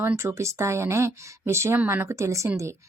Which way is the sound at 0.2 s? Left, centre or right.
Right.